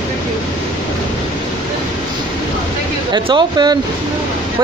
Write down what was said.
It's open.